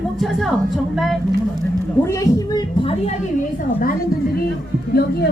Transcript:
뭉쳐서 정말 우리의 힘을 발휘하기 위해서 많은 분들이 여기에.